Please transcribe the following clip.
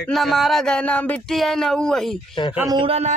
ना मारा गए, ना हम बिट्टी है, ना वो वही हम उड़ा ना।